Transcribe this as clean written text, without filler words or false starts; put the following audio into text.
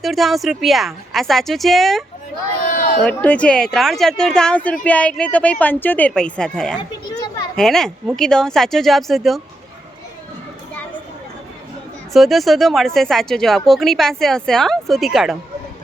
ચતુર્થાંશ રૂપિયા. આ સાચું છે? ખોટું છે. 3 ચતુર્થાંશ રૂપિયા એટલે તો ભાઈ 75 પૈસા થયા, હે ને? મૂકી દો. સાચો જવાબ શોધો, શોધો, શોધો, મળશે સાચો જવાબ. કોકની પાસે હશે. હા, શોધી કાઢો.